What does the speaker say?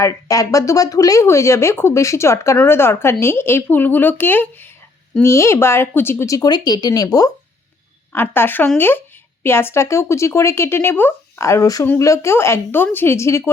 আর একবার দুবার ধুলেই হয়ে যাবে, খুব বেশি চটকানোরও দরকার নেই। এই ফুলগুলোকে নিয়ে এবার কুচি কুচি করে কেটে নেব। আর তার সঙ্গে পেঁয়াজটাকেও কুচি করে কেটে নেব, আর রসুনগুলোকেও একদম ঝিরিঝিরি করে।